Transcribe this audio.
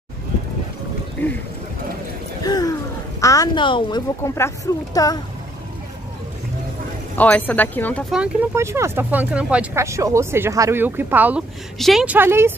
Ah, não. Eu vou comprar fruta. Ó, essa daqui não tá falando que não pode fumar, tá falando que não pode cachorro. Ou seja, Haruyuki e Paulo. Gente, olha isso.